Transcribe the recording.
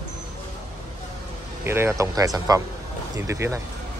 Thì đây là tổng thể sản phẩm nhìn từ phía này.